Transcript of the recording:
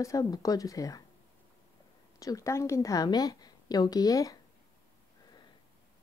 그래서 묶어주세요. 쭉 당긴 다음에 여기에.